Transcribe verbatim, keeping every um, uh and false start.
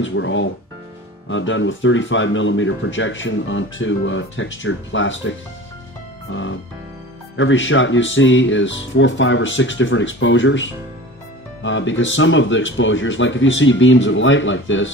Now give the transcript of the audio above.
Were all uh, done with thirty-five millimeter projection onto uh, textured plastic. Uh, every shot you see is four, five, or six different exposures, uh, because some of the exposures, like if you see beams of light like this,